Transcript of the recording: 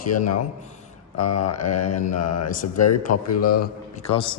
Here now, and it's a very popular because